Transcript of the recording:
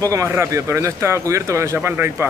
Poco más rápido, pero no está cubierto con el Japan Rail Pass.